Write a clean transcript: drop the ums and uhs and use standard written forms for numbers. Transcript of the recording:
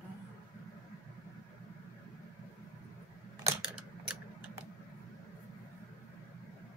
(no speech)